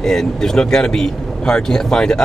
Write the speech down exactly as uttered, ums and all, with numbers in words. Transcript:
And there's not gonna be hard to find.